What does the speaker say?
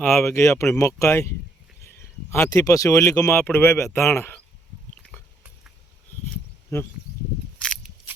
આ આવે ગઈ આપણી મકાઈ. આથી પછી ઓલી ગમાં આપણે વાવ્યા ધાણા.